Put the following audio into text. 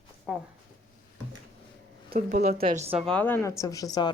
О, тут було теж завалено, це вже зараз.